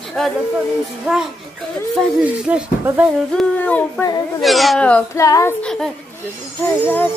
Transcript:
Class.